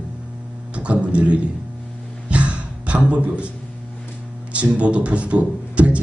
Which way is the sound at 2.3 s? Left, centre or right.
Right.